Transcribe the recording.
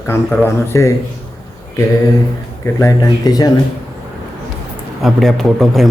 કામ કરવાનું છે કે કેટલાય ટાઈમથી છે ને આપણે આ ફોટો ફ્રેમ.